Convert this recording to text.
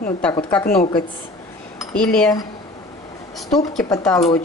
Ну, так вот, как ноготь. Или стопки потолочь.